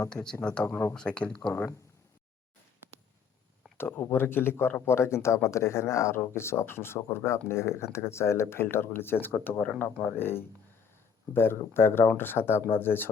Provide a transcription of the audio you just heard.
তীর চিহ্নতে আপনারা অবশ্যই ক্লিক করবেন। তো উপরে ক্লিক করার পরে কিন্তু আপনাদের এখানে আরও কিছু অপশন শো করবে। আপনি এখান থেকে চাইলে ফিল্টারগুলি চেঞ্জ করতে পারেন। আপনার এই ব্যাকগ্রাউন্ডের সাথে আপনার যে